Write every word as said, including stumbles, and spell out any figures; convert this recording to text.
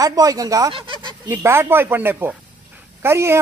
Bad boy Ganga, நீ bad boy பண்ண. இப்போ கறியை.